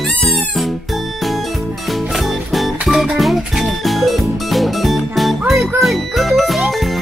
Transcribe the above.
Oh, go to see.